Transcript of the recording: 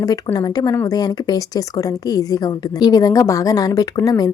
నానబెట్టుకున్నామంటే మనం ఉదయానికి పేస్ట్ చేసుకోవడానికి ఈజీగా ఉంటుంది. ఈ విధంగా బాగా నానబెట్టుకున్న.